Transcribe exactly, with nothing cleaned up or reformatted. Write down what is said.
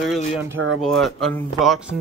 Clearly I'm terrible at unboxing.